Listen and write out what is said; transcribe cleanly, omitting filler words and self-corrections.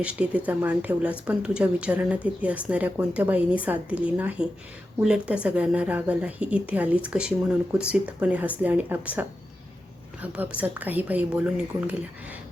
श्रेष्ठतेचा मान ठेवलास, पण तुझ्या विचारांना तेथे असणाऱ्या कोणत्या बाईंनी साथ दिली नाही. उलट त्या सगळ्यांना राग आला. ही इथे आलीच कशी म्हणून कुत्सितपणे हसल्या आणि आपापसात काही बाई बोलून निघून गेल्या.